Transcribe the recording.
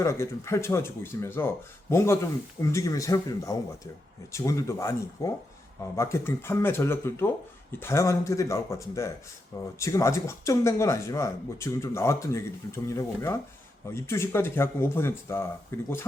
좀 펼쳐지고 있으면서 뭔가 좀 움직임이 새롭게 좀 나온 것 같아요. 예, 직원들도 많이 있고 마케팅 판매 전략들도 이 다양한 형태들이 나올 것 같은데 지금 아직 확정된 건 아니지만 뭐 지금 좀 나왔던 얘기도 좀 정리를 해보면 입주 시까지 계약금 5%다. 그리고